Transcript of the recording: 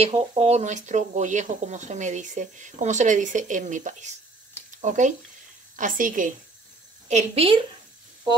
O nuestro gollejo, como se me dice, como se le dice en mi país. ¿Ok? Así que hervir.